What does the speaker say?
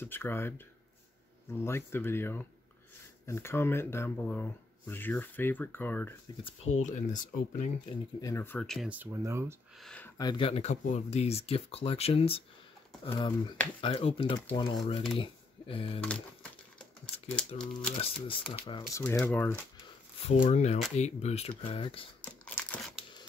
Subscribed, like the video, and comment down below what is your favorite card that gets pulled in this opening, and you can enter for a chance to win those. I had gotten a couple of these gift collections. I opened up one already, and let's get the rest of this stuff out. So we have our 4, now 8 booster packs.